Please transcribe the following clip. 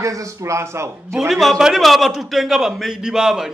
Bagenze situla nsawo. Buli bali babatutte nga bamaidi babali.